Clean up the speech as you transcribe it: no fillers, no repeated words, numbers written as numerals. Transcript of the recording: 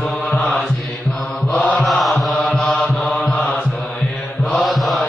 苏拉西那波拉诃拉多拉舍耶多。